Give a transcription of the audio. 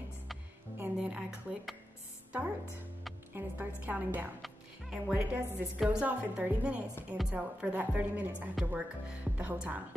And then I click start and it starts counting down. And what it does is it goes off in 30 minutes. And so for that 30 minutes, I have to work the whole time.